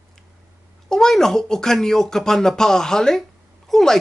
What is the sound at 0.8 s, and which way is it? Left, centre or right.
Speech, centre.